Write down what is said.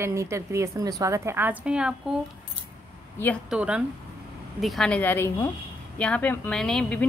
नीटर creation में स्वागत है। आज मैं आपको यह तोरण दिखाने जा रही हूँ। यहाँ पे मैंने विभिन्न